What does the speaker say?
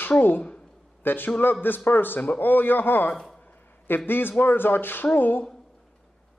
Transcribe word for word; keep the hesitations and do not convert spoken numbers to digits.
True that you love this person with all your heart, if these words are true,